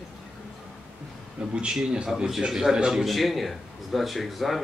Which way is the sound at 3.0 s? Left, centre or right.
Centre.